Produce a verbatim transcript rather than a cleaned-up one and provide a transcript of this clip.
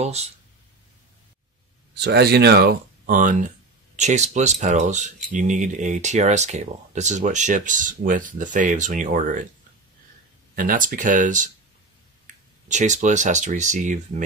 So as you know, on Chase Bliss pedals, you need a T R S cable. This is what ships with the Faves when you order it. And that's because Chase Bliss has to receive